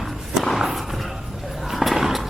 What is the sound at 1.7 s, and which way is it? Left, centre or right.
Roaring cats, centre.